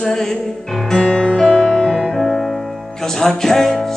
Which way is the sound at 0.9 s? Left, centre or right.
Left.